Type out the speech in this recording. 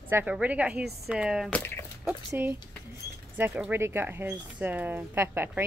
Zach already got his oopsie. Zach already got his backpack, right?